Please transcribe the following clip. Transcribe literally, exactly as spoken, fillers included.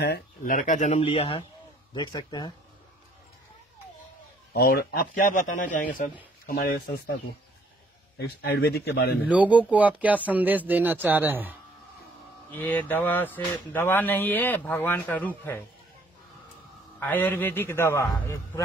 है, लड़का जन्म लिया है, देख सकते हैं। और आप क्या बताना चाहेंगे सर हमारे संस्था को इस आयुर्वेदिक के बारे में? लोगों को आप क्या संदेश देना चाह रहे हैं? ये दवा से दवा नहीं है, भगवान का रूप है, आयुर्वेदिक दवा। ये पूरा।